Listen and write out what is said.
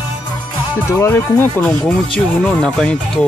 で、ドラレコがこのゴムチューブの中に通